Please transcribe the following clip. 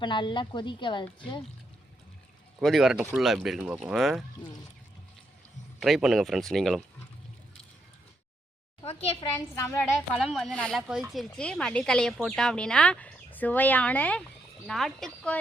இப்போ நல்லா கொதிக்க வச்சு கொதி வரட்டும், ஃபுல்லாக எப்படி இருக்குன்னு பார்ப்போம். ட்ரை பண்ணுங்கள் ஃப்ரெண்ட்ஸ் நீங்களும். ஓகே ஃப்ரெண்ட்ஸ், நம்மளோட குழம்பு வந்து நல்லா கொதிச்சிருச்சு. மல்லித்தழையை போட்டோம் அப்படின்னா சுவையான நாட்டுக்கோழி.